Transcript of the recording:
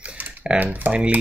And finally,